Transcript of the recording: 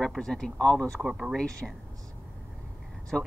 Representing all those corporations. So